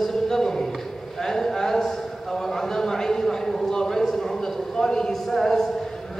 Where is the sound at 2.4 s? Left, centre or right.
Centre.